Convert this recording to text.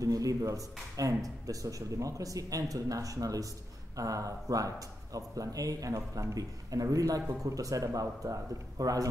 The New Liberals and the social democracy, and to the nationalist right of Plan A and of Plan B. And I really like what Curto said about the horizon.